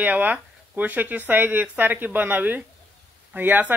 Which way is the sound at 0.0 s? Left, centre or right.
Right.